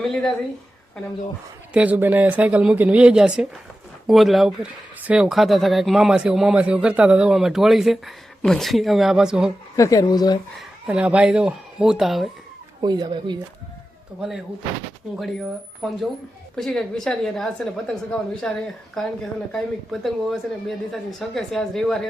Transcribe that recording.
લીધા છે. અને આમ જો તેજુબેન અહીંયા સાયકલ મૂકીને વી ગયા છે ગોદડા ઉપર. સેવ ખાતા હતા, કાંઈક મામા સેવ મામા સેવ કરતા હતા. તો આમાં ઢોળી છે પછી હવે આ પાછું ખખેરવું જોઈએ. અને આ ભાઈ તો હોતા હવે હુઈ જા ભાઈ, હુઈ જા. તો ભલે હું તો હું ઘડી હવે ફોન જોઉં, પછી કંઈક વિચારીએ. અને આજ છે ને પતંગ સગાવવાનો વિચાર છે, કારણ કે છે ને કાયમી પતંગો હવે છે ને 2 દિવસથી શકે છે. આજ રવિવાર છે.